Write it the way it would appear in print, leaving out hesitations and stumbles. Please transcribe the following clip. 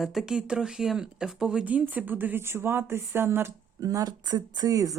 Такий трохи в поведінці буде відчуватися нарцисизм.